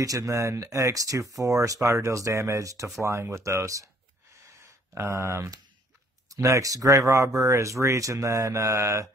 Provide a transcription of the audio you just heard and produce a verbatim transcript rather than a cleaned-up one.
And then X two four Spider deals damage to flying with those. Um, next, Grave Robber is reach, and then uh,